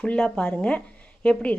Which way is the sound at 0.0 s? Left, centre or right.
Centre.